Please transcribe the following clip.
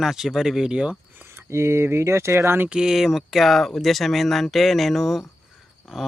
నా చివరి వీడియో. ఈ వీడియో చేయడానికి ముఖ్య ఉద్దేశం ఏంటంటే నేను.